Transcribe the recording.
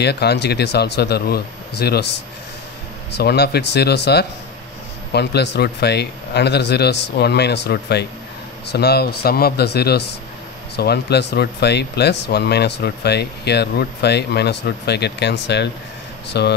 Conjugate is also the zeros. So one of its zeros are 1 plus root 5, another zero is 1 minus root 5. So now sum of the zeros, so 1 plus root 5 plus 1 minus root 5. Here root 5 minus root 5 get cancelled. So